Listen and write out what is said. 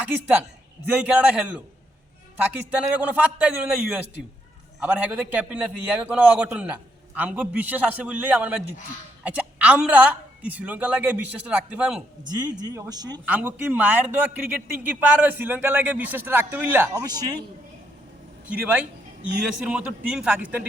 পাকিস্তান যেই খেলাটা খেললো, পাকিস্তানের কোনো পাত্তাই দিল না ইউএস টিম। আবার হ্যাঁ ক্যাপ্টেন আছে, ইয়াকে কোনো অঘটন না। আমগো বিশ্বাস আছে বললেই আমার ম্যাচ জিতছি। আচ্ছা, আমরা কি শ্রীলঙ্কা লাগে বিশ্বাসটা রাখতে পারবো? জি জি, অবশ্যই। আমগো কি মায়ের দেওয়া ক্রিকেট টিম কি পারবে শ্রীলঙ্কা লাগে বিশ্বাসটা রাখতে বললা? অবশ্যই। কি রে ভাই, ইউএস এর মতো টিম পাকিস্তান।